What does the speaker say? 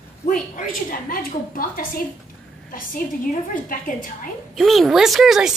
Wait, aren't you that magical buff that saved the universe back in time? You mean Whiskers? I